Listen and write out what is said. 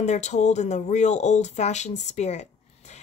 They're told in the real old-fashioned spirit.